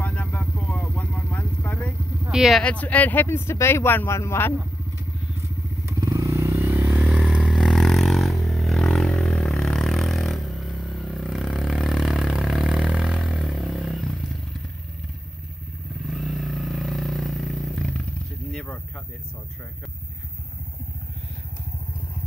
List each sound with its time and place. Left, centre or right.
0.0 s vehicle: left
2.3 s speech: centre
2.6 s speech: centre
5.9 s motorcycle: right
6.8 s vehicle: centre
16.0 s vehicle: centre
18.5 s a sound: centre